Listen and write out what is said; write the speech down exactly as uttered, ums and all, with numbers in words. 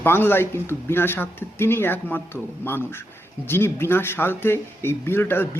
বাংলায় কিন্তু বিনা স্বার্থে তিনিই একমাত্র মানুষ যিনি বিনা স্বার্থে এই বিলটার।